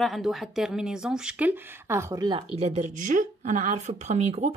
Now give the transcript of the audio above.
عنده واحد terminaison في شكل آخر. لا، الا درت je أنا عارفه premier groupe.